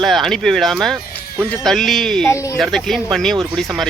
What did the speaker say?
அனுப்பி விடாமல் கொஞ்சம் தள்ளி இந்த இடத்த க்ளீன் பண்ணி ஒரு குடிசை மாதிரி.